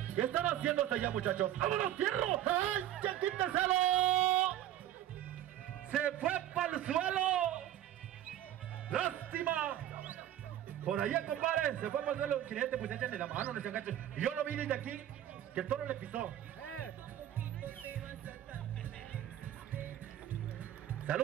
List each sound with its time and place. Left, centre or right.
0.1 s a man's voice: right
2.5 s a man's voice: right
4.1 s music: right
6.2 s a man's voice: right
9.3 s music: right
11.0 s a man's voice: right
11.7 s a man's voice: right
17.4 s music: right